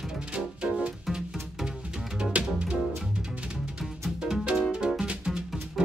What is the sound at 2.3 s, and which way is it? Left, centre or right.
Music, right.